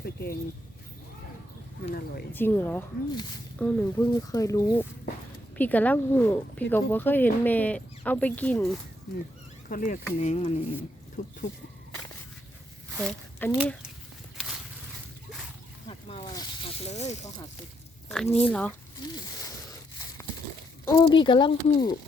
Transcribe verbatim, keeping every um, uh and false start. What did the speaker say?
ไปแกง มันอร่อย จริงเหรอ อืม เออหนูเพิ่งเคยรู้ พี่กำลังหูพี่ก็บ่เคยเห็นแม่เอาไปกิน เขาเรียกขะแนงมันนี่นี่ทุบทุบ ฮะอันเนี้ย หักมาว่าหักเลยเขาหักไป อันนี้เหรอ โอ้พี่กำลังหู